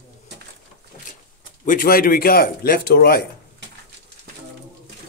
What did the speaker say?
Which way do we go? Left or right?